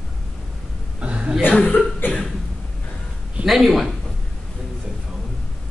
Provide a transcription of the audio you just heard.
Yeah. Name me one. I think you said phone.